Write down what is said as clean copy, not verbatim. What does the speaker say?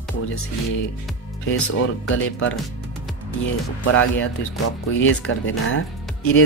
को जैसे ये फेस और गले पर ये ऊपर आ गया तो इसको आपको इरेज कर देना है। इरेज।